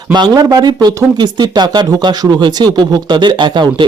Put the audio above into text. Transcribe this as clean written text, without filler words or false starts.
বাংলার বাড়ির প্রথম কিস্তির টাকা ঢোকা শুরু হয়েছে উপভোক্তাদের অ্যাকাউন্টে।